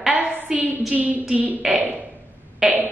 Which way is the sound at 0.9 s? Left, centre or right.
Right.